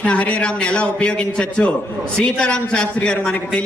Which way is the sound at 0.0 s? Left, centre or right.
Centre.